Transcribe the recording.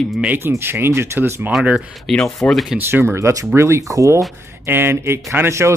Making changes to this monitor, you know, for the consumer. That's really cool. And it kind of shows